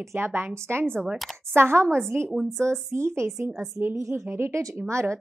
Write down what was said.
इथल्या बँडस्टँड जवळ 6 मजली उंच सी फेसिंग असलेली ही हेरिटेज इमारत.